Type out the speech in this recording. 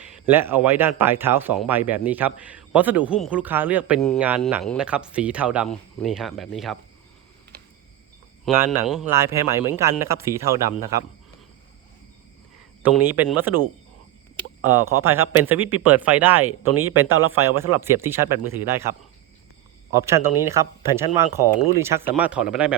และเอาไว้ด้านปลายเท้า 2 ใบแบบนี้ครับ วัสดุหุ้มคุณลูกค้าเลือกเป็นงานหนังนะครับ สีเทาดำนี่ฮะแบบนี้ครับ งานหนังลายแพรไหมเหมือนกันนะครับ สีเทาดำนะครับ ตรงนี้เป็นวัสดุ ขออภัยครับเป็นสวิตช์ปิดเปิดไฟได้ ตรงนี้เป็นเต้ารับไฟเอาไว้สำหรับเสียบที่ชาร์จแบตมือถือได้ครับ ออปชันตรงนี้นะครับแผ่นชั้นวางของลูกลิ้นชักสามารถถอดออกมาได้แบบ